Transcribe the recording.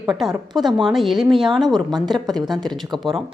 பட்ட அற்புதமான எளிமையான ஒரு மந்திரப்பதிவு தான் தெரிஞ்சுக்க போகிறோம்.